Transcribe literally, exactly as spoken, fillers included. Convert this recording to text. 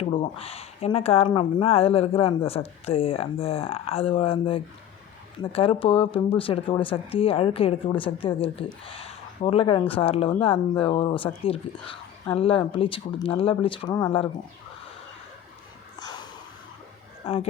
கொடுக்கும். என்ன காரணம் அப்படின்னா, அதில் இருக்கிற அந்த சத்து, அந்த அது அந்த இந்த கருப்பு பிம்பிள்ஸ் எடுக்கக்கூடிய சக்தி, அழுக்கை எடுக்கக்கூடிய சக்தி அதுக்கு இருக்குது. உருளைக்கிழங்கு சாறில் வந்து அந்த ஒரு சக்தி இருக்குது. நல்லா ப்ளீச் கொடு நல்லா ப்ளீச் பண்ணால் நல்லாயிருக்கும்.